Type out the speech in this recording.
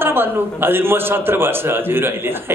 भन्नु। हजुर, म 17 वर्ष हजुर अहिले।